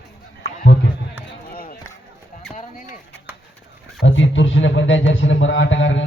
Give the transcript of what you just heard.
Okay. ಅತಿ ತುರುಸಿನ ಪಂದ್ಯ. Jersey number ಆಟಗಾರರ.